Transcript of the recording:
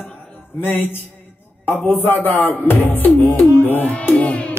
Mente. Abusadamente. Bom, bom, bom.